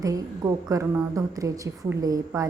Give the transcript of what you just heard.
Gokarna, धोत्र्याची Phule,